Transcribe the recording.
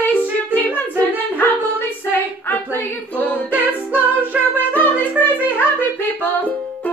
Face your demons and then happily say, I'm playing full disclosure with all these crazy happy people.